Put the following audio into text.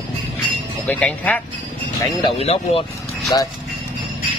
Một cái cánh khác, cánh đầu inox luôn. Đây.